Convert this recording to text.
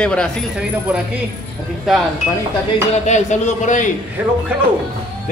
De Brasil se vino por aquí. Aquí está el panita que dice la el saludo por ahí. Hello, hello.